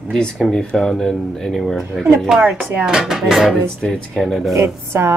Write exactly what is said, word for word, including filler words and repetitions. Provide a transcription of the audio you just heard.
These can be found in anywhere. Like in the parks, yeah. United States, Canada. It's uh,